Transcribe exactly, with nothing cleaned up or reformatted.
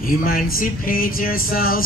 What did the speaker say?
Emancipate yourselves.